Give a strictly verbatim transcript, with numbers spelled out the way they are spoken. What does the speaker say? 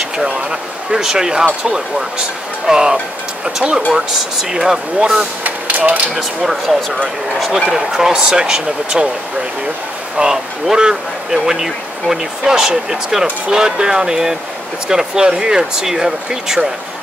Carolina, here to show you how a toilet works. Um, a toilet works so you have water uh, in this water closet right here. You're just looking at a cross section of a toilet right here. Um, water, and when you when you flush it, it's gonna flood down in, it's gonna flood here, and see you have a P-trap.